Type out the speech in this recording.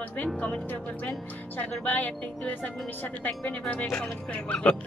বলবেন, কমেন্ট করে বলবেন সাগর ভাই আপনি একটু মুন্নির সাথে থাকবেন, এভাবে কমেন্ট করে বলবেন।